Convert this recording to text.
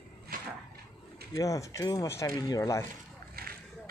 You have too much time in your life.